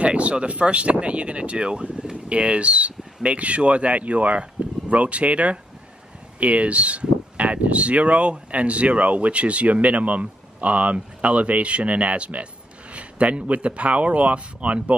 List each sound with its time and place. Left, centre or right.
0.0 s speech: right
2.2 s a sound: right
3.3 s speech: right